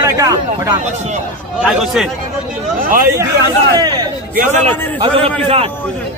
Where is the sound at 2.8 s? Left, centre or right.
Right.